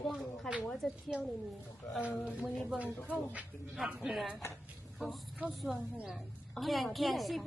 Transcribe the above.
ยังค่ะหรือว่าจะเที่ยวในนี้ เออมื้อนี้เบิ่งเข้าหัดเหือ เข้าช่วงเหือ แข่ง แข่ง